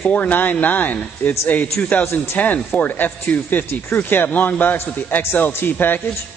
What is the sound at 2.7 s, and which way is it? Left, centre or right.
A man's voice, left.